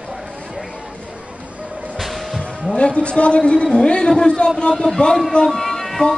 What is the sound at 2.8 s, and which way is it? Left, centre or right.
A man's voice, left.